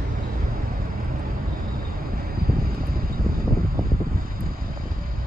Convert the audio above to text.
(no speech)